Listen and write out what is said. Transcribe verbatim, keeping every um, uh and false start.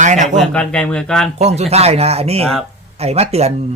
นะ ไกลมือก่อนไกลมือก่อน โค้งสุดท้ายนะอันนี้ ครับ ไอ้มาเตือน